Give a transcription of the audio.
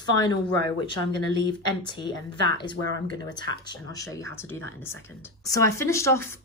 Final row, which I'm going to leave empty, and that is where I'm going to attach, and I'll show you how to do that in a second. So I finished off